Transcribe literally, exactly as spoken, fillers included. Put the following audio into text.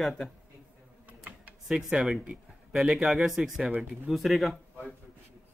आता है? Six seventy. पहले क्या आ गया? Six seventy. दूसरे का?